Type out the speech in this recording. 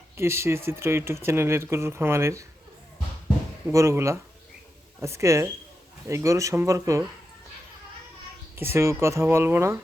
কৃষি চিত্র ইউটিউব চ্যানেলের গরুর খামারের গরুগুলা। আজকে এই গরু সম্পর্ক কিছু কথা বলবো না।